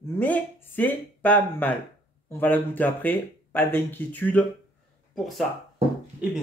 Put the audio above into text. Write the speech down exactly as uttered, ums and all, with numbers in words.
Mais c'est pas mal. On va la goûter après, pas d'inquiétude pour ça. Et bien